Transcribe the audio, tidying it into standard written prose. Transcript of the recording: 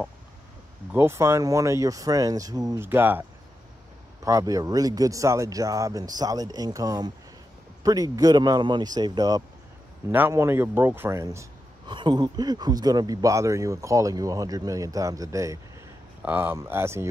Go find one of your friends who's got probably a really good solid job and solid income, pretty good amount of money saved up. Not one of your broke friends who's going to be bothering you and calling you 100 million times a day, asking you.